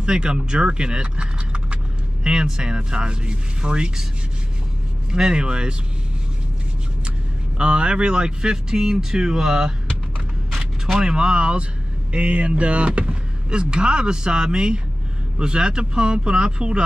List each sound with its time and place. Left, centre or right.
0.0 s speech: right
5.1 s speech: centre
7.5 s speech: right
11.0 s speech: centre